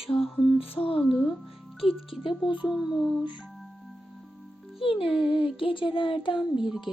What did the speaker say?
Padişahın sağlığı gitgide bozulmuş. Yine gecelerden bir